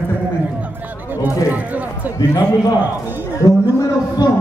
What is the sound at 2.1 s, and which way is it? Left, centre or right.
Speech, left.